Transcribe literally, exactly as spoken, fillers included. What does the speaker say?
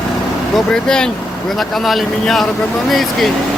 Добрий день, ви на каналі Мініагро Кропивницький.